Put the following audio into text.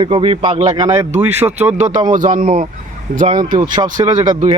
কবি পাগলা কানাইয়ের 214তম জন্ম জয়ন্তী উৎসব ছিল, যেটা।